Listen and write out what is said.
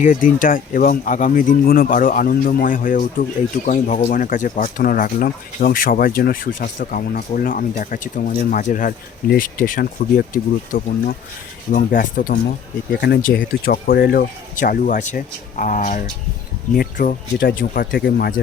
আজকের দিনটা এবং আগামী দিনগুলো আরও আনন্দময় হয়ে উঠুক, এইটুকু আমি ভগবানের কাছে প্রার্থনা রাখলাম এবং সবার জন্য সুস্বাস্থ্য কামনা করলাম। আমি দেখাচ্ছি তোমাদের মাঝেরহাট রেল স্টেশন, খুবই একটি গুরুত্বপূর্ণ এবং ব্যস্ততম। এখানে যেহেতু চক্র রেলও চালু আছে আর মেট্রো যেটা জোকা থেকে।